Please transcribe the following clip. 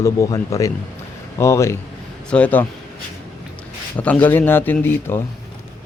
Lobohan pa rin. Okay. So ito. Tatanggalin natin dito.